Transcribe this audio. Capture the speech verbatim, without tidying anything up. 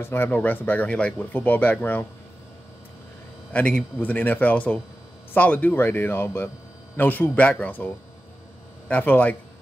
Don't have no wrestling background. He like with a football background. I think he was in the N F L, so solid dude right there, you know, but no true background. So I feel like.